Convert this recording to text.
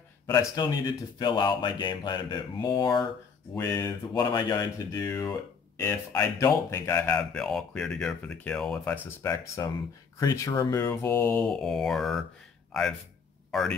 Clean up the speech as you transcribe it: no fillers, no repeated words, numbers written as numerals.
But I still needed to fill out my game plan a bit more with what am I going to do if I don't think I have the all clear to go for the kill, if I suspect some creature removal or I've already